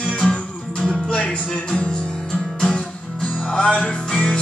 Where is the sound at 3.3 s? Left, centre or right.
Left.